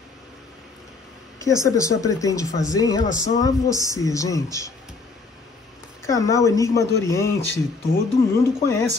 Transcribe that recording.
O que essa pessoa pretende fazer em relação a você, gente? Canal Enigma do Oriente, todo mundo conhece.